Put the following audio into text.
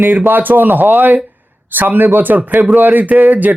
নির্বাচন হয় সামনের বছর ফেব্রুয়ারিতে, যে।